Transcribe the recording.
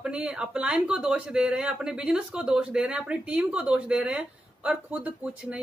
अपनी अपलाइन को दोष दे रहे हैं, अपने बिजनेस को दोष दे रहे हैं, अपनी टीम को दोष दे रहे हैं और खुद कुछ नहीं।